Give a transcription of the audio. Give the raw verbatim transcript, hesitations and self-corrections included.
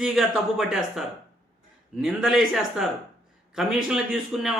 ఈజీగా తప్పు పట్టేస్తారు, నిందలేసేస్తారు, కమిషన్లు తీసుకునే.